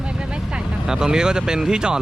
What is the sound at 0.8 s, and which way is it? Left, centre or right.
Speech, centre.